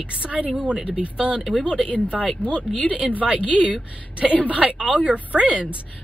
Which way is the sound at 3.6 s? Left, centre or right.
Centre.